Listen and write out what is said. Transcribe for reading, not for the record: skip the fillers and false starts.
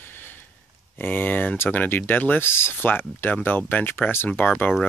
And so I'm going to do deadlifts, flat dumbbell bench press, and barbell row.